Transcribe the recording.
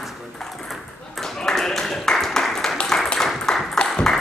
Godt.